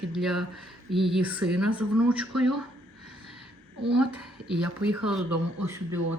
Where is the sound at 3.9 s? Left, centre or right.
Centre.